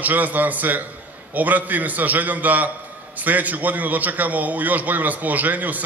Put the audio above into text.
Večeras da vam se obratim sa željom da sledeću godinu dočekamo u još boljem raspoloženju.